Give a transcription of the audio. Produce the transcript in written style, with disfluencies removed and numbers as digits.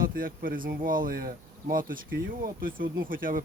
Як перезимували маточки ЙО, тобто одну хоча б.